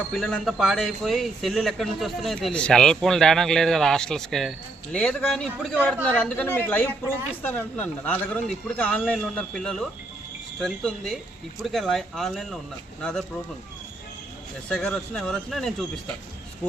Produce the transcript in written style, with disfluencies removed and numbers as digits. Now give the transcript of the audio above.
పిల్లలంతా పాడైపోయి సెల్లులు ఎక్కడి నుంచి వస్తున్నాయో తెలియదు. సెల్ ఫోన్లు తేడానికి లేదు కదా హాస్టల్స్కి. లేదు కానీ ఇప్పటికే వాడుతున్నారు. అందుకని మీకు లైవ్ ప్రూఫ్ ఇస్తాను అంటున్నాను. నా దగ్గర ఉంది. ఇప్పటికే ఆన్లైన్లో ఉన్నారు పిల్లలు, స్ట్రెంత్ ఉంది, ఇప్పటికే ఆన్లైన్లో ఉన్నారు. నా దగ్గర ప్రూఫ్ ఉంది. ఎస్ఐ గారు వచ్చినా ఎవరు వచ్చినా నేను చూపిస్తాను.